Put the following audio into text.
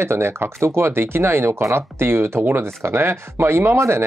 いとね、獲得はできないのかなっていうところですかね。まあ今までね、